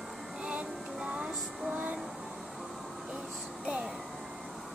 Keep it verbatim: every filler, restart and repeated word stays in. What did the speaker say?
And last one is there.